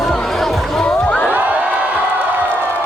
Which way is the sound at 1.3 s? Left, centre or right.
Right.